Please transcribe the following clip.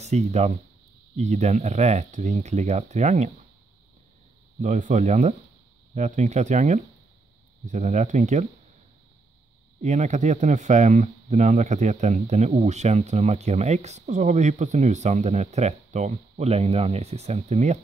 Sidan i den rätvinkliga triangeln. Då har vi följande rätvinkliga triangel. Vi sätter en rät vinkel. Ena kateten är 5, den andra kateten den är okänd så den markerar med X. Och så har vi hypotenusan, den är 13 och längden anges i centimeter.